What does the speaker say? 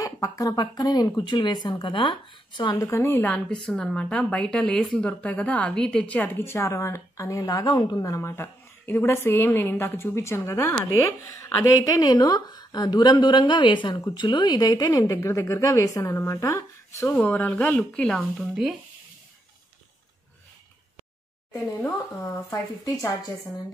పక్కన పక్కనే నేను కుచ్చులు వేసాను కదా, సో అందుకని ఇలా అనిపిస్తుంది అనమాట. బయట లేసులు దొరుకుతాయి కదా, అవి తెచ్చి అతికిచ్చారు అనేలాగా ఉంటుందన్నమాట. ఇది కూడా సేమ్ నేను ఇందాక చూపించాను కదా, అదైతే నేను దూరం దూరంగా వేసాను కుచ్చులు, ఇదైతే నేను దగ్గర దగ్గరగా వేసాను అనమాట. సో ఓవరాల్గా లుక్ ఇలా ఉంటుంది. అయితే నేను 550 ఛార్జ్ చేశానండి.